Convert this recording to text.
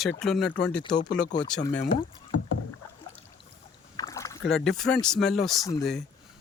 చెట్లు ఉన్నటువంటి తోపులోకి వచ్చాం మేము. ఇక్కడ డిఫరెంట్ స్మెల్ వస్తుంది.